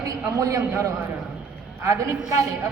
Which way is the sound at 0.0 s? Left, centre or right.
Right.